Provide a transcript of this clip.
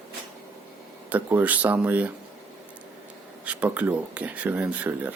Такої ж самої шпакльовки Фюгенфюллер.